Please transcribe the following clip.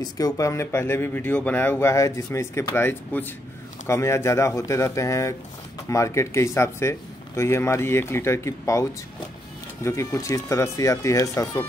इसके ऊपर हमने पहले भी वीडियो बनाया हुआ है जिसमें इसके प्राइस कुछ कम या ज़्यादा होते रहते हैं मार्केट के हिसाब से। तो ये हमारी 1 लीटर की पाउच जो कि कुछ इस तरह से आती है सरसों।